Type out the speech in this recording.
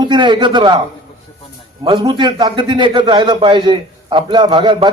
एकत्र राहा, मजबूती ताकदीने एकत्र राहिलं पाहिजे आपल्या भागात.